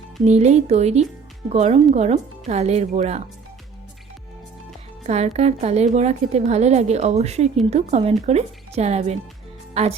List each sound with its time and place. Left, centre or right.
0.3 s a woman's voice: right
5.0 s a woman's voice: right